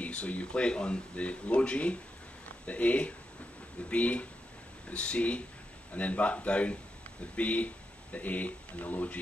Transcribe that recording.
So you play on the low G, the A, the B, the C, and then back down the B, the A, and the low G.